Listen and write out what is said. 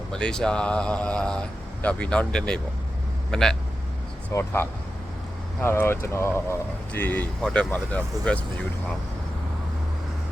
မလေးရှားရောက်ပြီးနောက်တစ်နေ့ပေါ့မနက်စောထလာအဲ့တော့ကျွန်တော်ဒီဟိုတယ်မှာလည်းကျွန်တော် breakfast မယူထား။